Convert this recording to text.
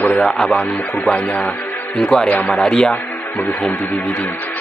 Abantu mu kurwanya indwara ya malariya mu 2000.